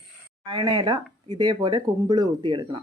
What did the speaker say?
വാഴയില ഇതേപോലെ കുമ്പിൾ കുത്തിയെടുക്കണം.